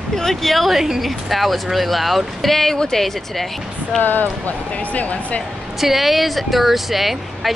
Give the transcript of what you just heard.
You're like yelling. That was really loud. Today, what day is it today? It's what, Thursday, Wednesday? Today is Thursday.